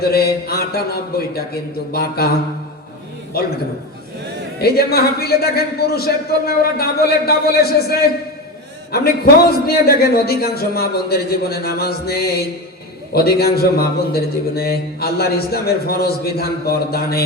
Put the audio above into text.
ভেতরে 98টা কিন্তু বাঁকা। বলেন না কেন? এই যে মাহফিলে দেখেন পুরুষের তুলনায় ওরা ডাবলের ডাবল এসেছে। আপনি খোঁজ নিয়ে দেখেন অধিকাংশ মা বোনদের জীবনে নামাজ নেই, অধিকাংশ মা বোনদের জীবনে আল্লাহর ইসলামের ফরজ বিধান পর্দা নেই।